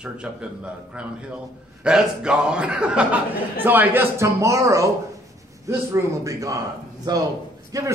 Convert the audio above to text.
Church up in Crown Hill. That's gone. So I guess tomorrow this room will be gone. So give